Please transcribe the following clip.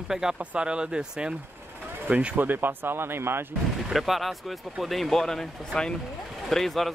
Vamos pegar a passarela descendo pra gente poder passar lá na imagem e preparar as coisas pra poder ir embora, né? Tá saindo 3 horas.